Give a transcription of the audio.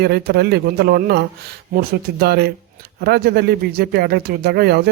ರೈತರಲ್ಲಿ ಗೊಂದಲವನ್ನು ಮೂಡಿಸುತ್ತಿದ್ದಾರೆ. ರಾಜ್ಯದಲ್ಲಿ ಬಿಜೆಪಿ ಆಡಳಿತವಿದ್ದಾಗ ಯಾವುದೇ.